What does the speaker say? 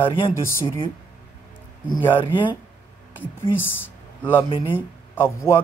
A rien de sérieux, il n'y a rien qui puisse l'amener à voir.